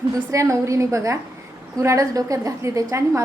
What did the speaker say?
दुसऱ्या नवरीने बघा कुऱ्हाडच डोक्यात घातली त्याच्या आणि.